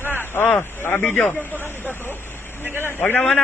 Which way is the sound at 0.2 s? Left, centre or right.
Left.